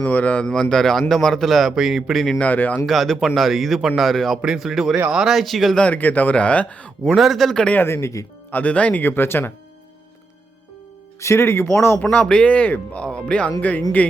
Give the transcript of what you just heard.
வந்தார், அந்த மரத்தில் போய் இப்படி நின்னார், அங்கே அது பண்ணார், இது பண்ணார் அப்படின்னு சொல்லிட்டு ஒரே ஆராய்ச்சிகள் தான் இருக்கே தவிர உணர்தல் கிடையாது இன்னைக்கு. அதுதான் இன்னைக்கு பிரச்சனை. ஷீரடிக்கு போனோம் அப்படின்னா அப்படியே அப்படியே அங்கே இங்கே.